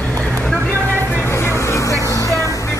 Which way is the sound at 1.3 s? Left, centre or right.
Left.